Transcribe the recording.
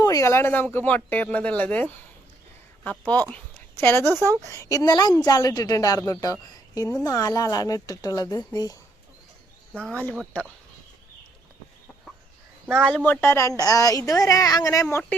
കോഴികളാണ് നമുക്ക് മുട്ടയിടുന്നതുള്ളത്. അപ്പോൾ ചില ദിവസം ഇന്നലെ 5 ആൾ ഇട്ടിട്ടുണ്ടായിരുന്നു കേട്ടോ. ഇന്ന് 4 ആളാണ് ഇട്ടിട്ടുള്ളത്. 4 മുട്ട, 4 മുട്ട 2. ഇതുവരെ അങ്ങനെ മുട്ട.